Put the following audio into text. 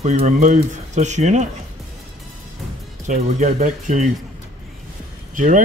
We remove this unit, so we go back to 0.